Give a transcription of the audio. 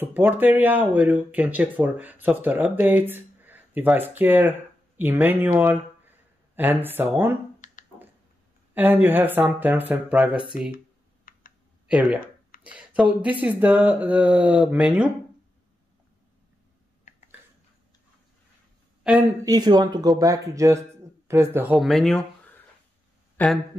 Support area where you can check for software updates, device care, eManual, and so on. And you have some terms and privacy area. So this is the menu. And if you want to go back, you just press the home menu and